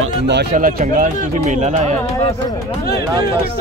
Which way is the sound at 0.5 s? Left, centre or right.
Right.